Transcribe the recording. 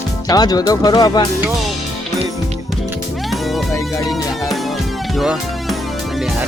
તમા જોતો ખરો આપા. તો કઈ ગાડી નિહારમાં જો નિહાર.